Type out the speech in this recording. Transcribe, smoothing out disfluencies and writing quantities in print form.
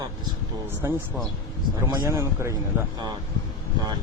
Представтесь, хто ви. Станіслав, громадянин України, да. Так, далі.